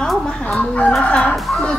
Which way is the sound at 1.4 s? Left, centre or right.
Centre.